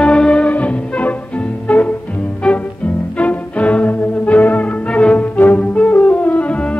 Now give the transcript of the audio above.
(no speech)